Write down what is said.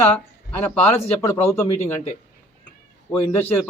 ఆయన పాలసీ చెప్పడు. ప్రభుత్వం మీటింగ్ అంటే ఓ ఇండస్ట్రియల్.